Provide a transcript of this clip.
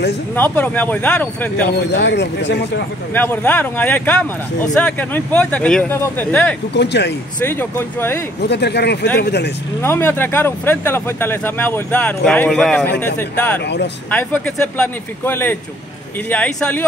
No, pero me abordaron frente a la fortaleza. Me abordaron, ahí hay cámara. Sí. O sea que no importa que tú estés donde estés. ¿Tú concha ahí? Sí, yo concho ahí. ¿No te atracaron frente a la fortaleza? No me atracaron frente a la fortaleza, me abordaron. Ahí fue que me interceptaron. Ahí fue que se planificó el hecho. Y de ahí salió.